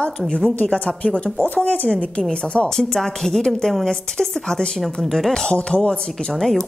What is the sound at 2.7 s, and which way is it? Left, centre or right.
A woman's voice, centre.